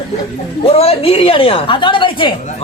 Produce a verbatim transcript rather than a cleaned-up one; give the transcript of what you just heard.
ஒருவேளை நீர் யானையா? அதோட பெருசு.